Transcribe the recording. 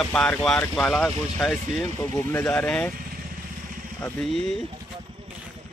Park वार्क वाला कुछ है सीन, तो घूमने जा रहे हैं अभी।